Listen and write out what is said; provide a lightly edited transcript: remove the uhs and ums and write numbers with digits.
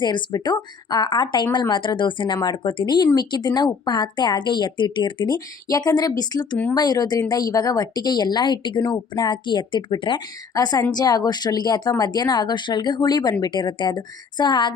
ಸೇರಿಸ್ಬಿಟ್ಟು ಆ ಟೈಮಲ್ಲಿ ಮಾತ್ರ ದೋಸೆನ ಮಾಡ್ಕೋತೀನಿ. ಇನ್ನು ಮಿಕ್ಕಿದ್ದನ್ನು ಉಪ್ಪು ಹಾಕದೆ ಹಾಗೆ ಎತ್ತಿಟ್ಟಿರ್ತೀನಿ. ಯಾಕಂದರೆ ಬಿಸಿಲು ತುಂಬ ಇರೋದ್ರಿಂದ ಇವಾಗ ಒಟ್ಟಿಗೆ ಎಲ್ಲ ಹಿಟ್ಟಿಗೂ ಉಪ್ಪನ್ನ ಹಾಕಿ ಎತ್ತಿಟ್ಬಿಟ್ರೆ ಸಂಜೆ ಆಗೋಷ್ಟ್ರೊಳಗೆ ಅಥವಾ ಮಧ್ಯಾಹ್ನ ಆಗೋಷ್ಟ್ರೊಳಗೆ ಹುಳಿ ಬಂದುಬಿಟ್ಟಿರುತ್ತೆ ಅದು. ಸೊ ಹಾಗೆ.